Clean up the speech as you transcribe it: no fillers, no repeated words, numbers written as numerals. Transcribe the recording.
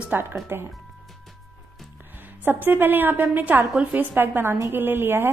Start करते हैं। सबसे पहले यहाँ पे हमने charcoal face pack बनाने के लिए लिया है।